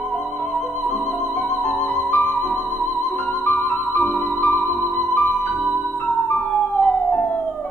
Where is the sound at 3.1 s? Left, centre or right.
Left.